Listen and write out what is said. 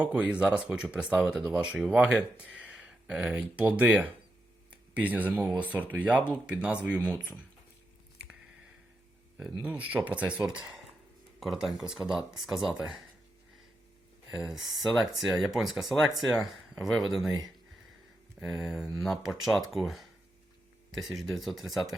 Року. І зараз хочу представити до вашої уваги плоди пізньозимового сорту яблук під назвою Муцу. Ну, що про цей сорт коротенько сказати. Селекція, японська селекція, виведений на початку 1930-х.